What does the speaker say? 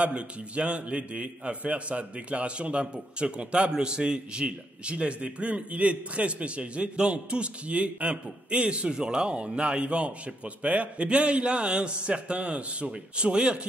Qui vient l'aider à faire sa déclaration d'impôt. Ce comptable, c'est Gilles. Gilles Desplumes, il est très spécialisé dans tout ce qui est impôt. Et ce jour-là, en arrivant chez Prosper, eh bien, il a un certain sourire. Sourire qui